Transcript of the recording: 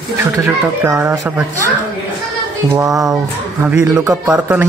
छोटा छोटा प्यारा सा बच्चा, वाह। अभी इन लोग का पर तो नहीं।